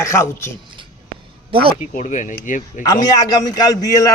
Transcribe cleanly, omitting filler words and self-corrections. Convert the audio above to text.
দেখা উচিত। কি করবেন এই যে আমি আগামীকাল বিএলআর।